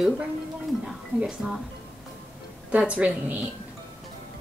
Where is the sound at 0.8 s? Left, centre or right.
Centre.